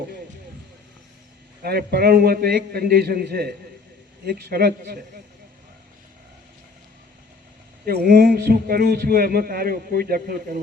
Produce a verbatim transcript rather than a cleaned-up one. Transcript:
તારે પરણવું હોય તો એક કન્ડિશન છે, એક શરત છે કે હું શું કરું છું એમાં તારે કોઈ દખલ કરવા.